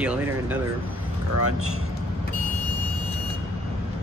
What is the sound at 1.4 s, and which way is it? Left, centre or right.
Speech, right.